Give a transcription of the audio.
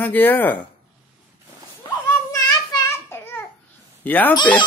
गया? यहाँ पे।